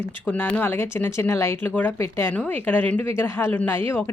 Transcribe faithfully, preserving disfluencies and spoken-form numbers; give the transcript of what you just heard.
అలాగే చిన్న చిన్న లైట్లు కూడా పెట్టాను. ఇక్కడ రెండు విగ్రహాలు ఉన్నాయి. ఒకటి.